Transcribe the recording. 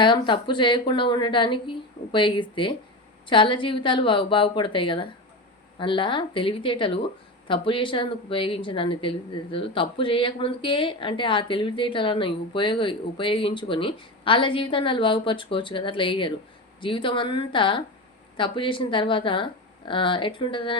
సగం తప్పు చేయకుండా ఉండటానికి ఉపయోగిస్తే చాలా జీవితాలు బాగుపడతాయి కదా. అలా తెలివితేటలు తప్పు చేసినందుకు ఉపయోగించినన్ని తెలివితేటలు తప్పు చేయకముందుకే, అంటే ఆ తెలివితేటలను ఉపయోగించుకొని వాళ్ళ జీవితాన్ని వాళ్ళు బాగుపరచుకోవచ్చు కదా. అట్లా చేయరు. జీవితం అంతా తప్పు చేసిన తర్వాత ఎట్లుంటుంది?